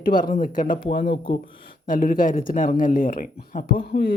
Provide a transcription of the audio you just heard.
പറഞ്ഞ് നിൽക്കണ്ട, പോകാൻ നോക്കൂ, നല്ലൊരു കാര്യത്തിന് ഇറങ്ങല്ലേ പറയും. അപ്പോൾ.